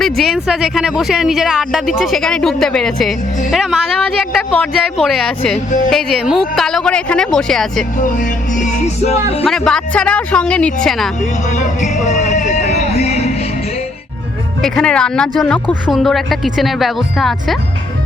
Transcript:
জেন্টসরা যেখানে বসে নিজেরা আড্ডা দিচ্ছে সেখানে ঢুকতে পেরেছে। এরা মাঝামাঝি একটা পর্যায়ে পড়ে আছে। এই যে মুখ কালো করে এখানে বসে আছে, মানে বাচ্চারাও সঙ্গে নিচ্ছে না। এখানে রান্নার জন্য খুব সুন্দর একটা কিচেনের ব্যবস্থা আছে।